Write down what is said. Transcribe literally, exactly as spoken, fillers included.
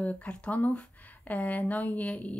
kartonów. No i